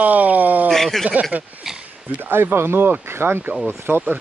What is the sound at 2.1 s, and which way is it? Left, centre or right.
Speech, right.